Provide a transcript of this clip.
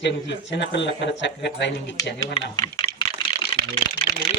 చిన్నపిల్లలకు కూడా చక్కగా ట్రైనింగ్ ఇచ్చారు. ఇవ్వండి.